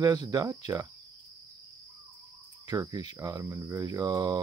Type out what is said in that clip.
That's Datça. Turkish Ottoman Village. Oh,